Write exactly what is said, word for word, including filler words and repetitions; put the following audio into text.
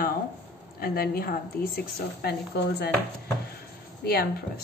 Now, and then we have the Six of Pentacles and the Empress.